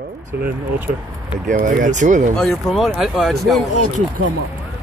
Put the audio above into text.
Saleen Ultra. Again, I got two of them. Oh, you're promoting? I just got one. Ultra come up.